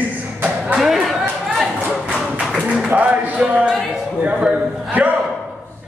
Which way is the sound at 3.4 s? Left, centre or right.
Centre.